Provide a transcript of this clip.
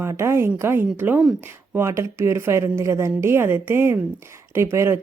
ఇంకా ఇంట్లో water purifier ఉంది కదండి, అదైతే రిపేర్.